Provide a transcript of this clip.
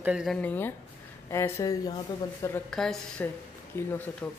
Uncle इधर नहीं है, ऐसे यहाँ पे बंद कर रखा है इससे कीलों से ठोक।